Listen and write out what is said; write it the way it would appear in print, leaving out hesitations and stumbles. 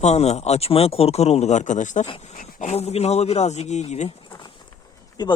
Kapağını açmaya korkar olduk arkadaşlar. Ama bugün hava birazcık iyi gibi. Bir